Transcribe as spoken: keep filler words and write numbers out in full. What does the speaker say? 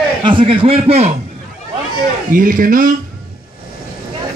Hasta que el cuerpo. Y el que no.